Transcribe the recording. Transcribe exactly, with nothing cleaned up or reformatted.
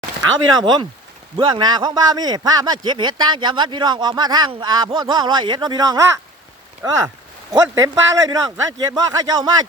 เอาพี่น้องผม เบื้องหน้าของบ้ามีภาพมาเก็บเห็ดต่างจังหวัดพี่น้องออกมาทางอ่าโพนทองร้อยเอ็ดเนาะพี่น้องเนาะ เออคนเต็มป่าเลยพี่น้องสังเกตบ่เขาเจ้ามา